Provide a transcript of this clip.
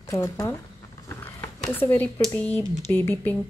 Third one is a very pretty baby pink.